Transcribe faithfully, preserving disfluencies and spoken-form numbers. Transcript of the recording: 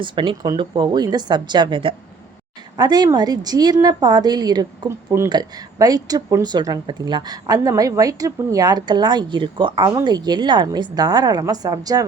பண்ணி கொண்டு போகும் இந்த சப்ஜா விதை. அதே மாதிரி ஜீரண பாதையில் இருக்கும் புண்கள், வயிற்று புண் சொல்கிறாங்க பார்த்தீங்களா, அந்த மாதிரி வயிற்று புண் யாருக்கெல்லாம் இருக்கோ அவங்க எல்லாருமே தாராளமாக சப்ஜா.